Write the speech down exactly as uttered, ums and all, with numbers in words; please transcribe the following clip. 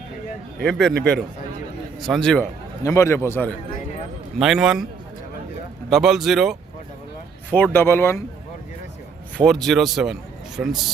ఏం పేరు నీ పేరు? సంజీవ. నెంబర్ చెప్పు ఒకసారి. Nine one double zero four double one four zero seven. Friends.